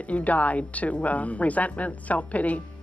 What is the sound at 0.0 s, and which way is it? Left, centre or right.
A woman's voice, left.